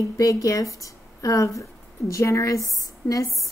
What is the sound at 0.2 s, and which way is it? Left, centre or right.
A woman's voice, left.